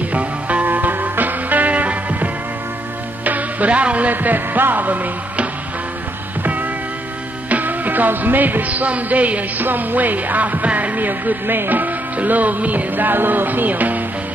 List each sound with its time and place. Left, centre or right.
0.1 s music: right
0.7 s music: right
3.3 s music: right
7.4 s speech: right